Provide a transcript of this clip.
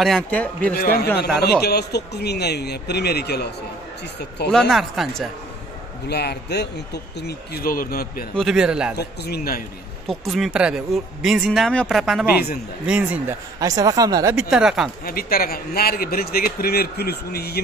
Variantga berishga imkoniyatlari bor. Ikkalasi 9000dan yurgan, Premier ikkalasi. Чисто toza. Ular narxi qancha? Bularni 19 200 dollardan o'tib beramiz. O'tib beriladi. 9000dan yurgan. 9000 пробег. U benzindami yo propani bormi? Benzinda. Benzinda. Ana shu raqamlar, bitta raqam. Ha, bitta raqam. Narigi birinchidagi Premier Plus, uni.